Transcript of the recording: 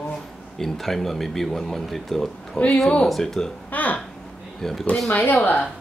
In time lah, maybe one month later or a few months later. Yeah, because 你买了啦。